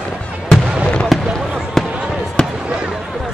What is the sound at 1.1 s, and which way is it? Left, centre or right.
Basketball bounce, centre.